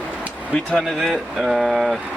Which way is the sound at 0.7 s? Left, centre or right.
Centre.